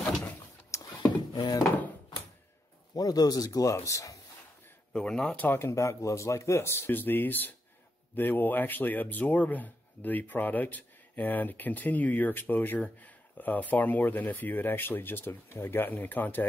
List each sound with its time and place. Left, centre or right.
0.7 s a sound: left
1.3 s speech: left
2.9 s speech: left
3.7 s speech: left
4.9 s speech: centre
5.7 s speech: left